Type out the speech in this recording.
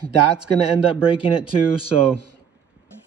That's going to end up breaking it too. So.